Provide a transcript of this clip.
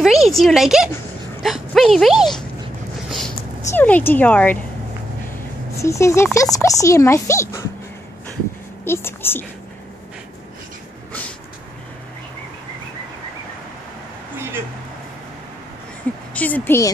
Rainy, do you like it? Rainy, Rainy, do you like the yard? She says it feels squishy in my feet. It's squishy. What are you doing? She's peeing.